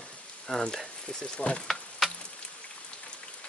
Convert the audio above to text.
And this is like.